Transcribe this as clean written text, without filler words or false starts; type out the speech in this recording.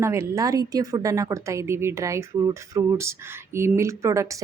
ನಾವೆಲ್ಲ ರೀತಿಯ ಫುಡ್ಡನ್ನು ಕೊಡ್ತಾ ಇದ್ದೀವಿ. Dry fruit, fruits, ಈ ಮಿಲ್ಕ್ ಪ್ರಾಡಕ್ಟ್ಸ್.